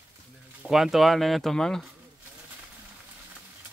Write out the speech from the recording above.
¿Cuánto valen estos mangos?